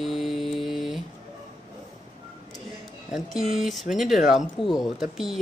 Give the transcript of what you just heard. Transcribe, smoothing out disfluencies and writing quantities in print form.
Nanti sebenarnya dia ada lampu tau, tapi